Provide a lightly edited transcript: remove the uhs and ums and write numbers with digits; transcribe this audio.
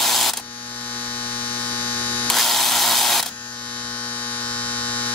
(no speech)